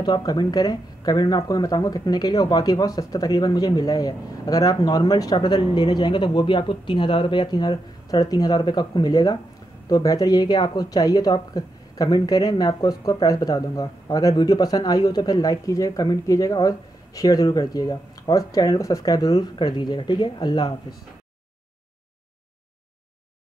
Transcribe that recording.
तो आप कमेंट करें, कमेंट में आपको मैं बताऊंगा कितने के लिए। और बाकी बहुत सस्ता तकरीबन मुझे मिला है। अगर आप नॉर्मल स्टेबलाइज़र लेने जाएंगे तो वो भी आपको 3000 रुपये या 3,000 3,500 रुपये का आपको मिलेगा। तो बेहतर ये है कि आपको चाहिए तो आप कमेंट करें, मैं आपको उसका प्राइस बता दूंगा। और अगर वीडियो पसंद आई हो तो फिर लाइक कीजिएगा, कमेंट कीजिएगा और शेयर ज़रूर कर दीजिएगा और चैनल को सब्सक्राइब ज़रूर कर दीजिएगा। ठीक है, अल्लाह हाफ़िज़।